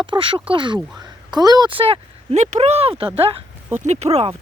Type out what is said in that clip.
Про що кажу? Коли оце неправда, да? От неправда.